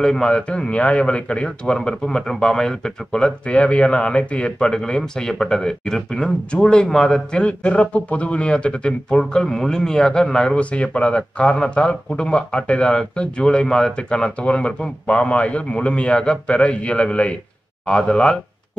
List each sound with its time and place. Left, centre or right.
0.0 s speech: centre
7.4 s speech: left